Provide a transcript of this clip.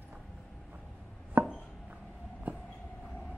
(no speech)